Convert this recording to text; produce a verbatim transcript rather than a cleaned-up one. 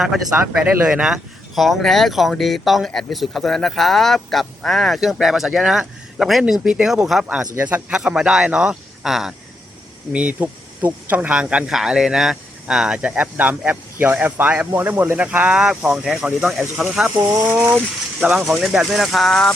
ก็จะสามารถแปลได้เลยนะ ของแท้ของดีต้องแอดมิสุครับเท่านั้นนะครับ กับอ่าเครื่องแปลภาษาเยอะนะฮะรับให้หนึ่งปีเต็มครับผมครับอ่าสนใจทักทักเข้ามาได้เนาะอ่า มีทุกทุกช่องทางการขายเลยนะอ่าจะแอปดำแอปเขียวแอปฟ้าแอปม่วงได้หมดเลยนะครับ ของแท้ของดีต้องแอดมิสุครับครับผมระวังของเลียนแบบด้วยนะครับ